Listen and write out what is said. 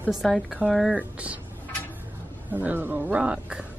The side cart, another little rock.